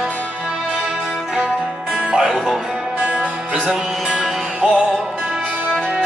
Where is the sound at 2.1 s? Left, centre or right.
Centre.